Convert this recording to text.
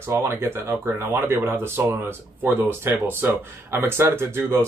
So I want to get that upgraded. I want to be able to have the solenoids for those tables. So I'm excited to do those.